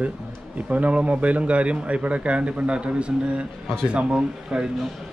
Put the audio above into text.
ഇപ്പം നമ്മൾ മൊബൈലും കാര്യം ഐപാഡൊക്കെ ആയതുകൊണ്ട് ഇപ്പം ഡാറ്റാബേസിന്റെ സംഭവം കഴിഞ്ഞു.